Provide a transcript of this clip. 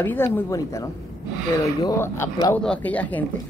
La vida es muy bonita, ¿no? Pero yo aplaudo a aquella gente.